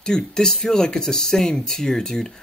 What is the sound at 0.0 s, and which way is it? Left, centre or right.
Speech, centre.